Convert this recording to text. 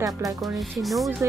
Apply করে নিচ্ছি নোজে।